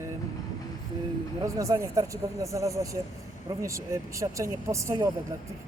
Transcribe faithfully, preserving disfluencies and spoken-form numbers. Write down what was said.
W rozwiązaniach tarczy COVID znalazło się również świadczenie postojowe dla tych,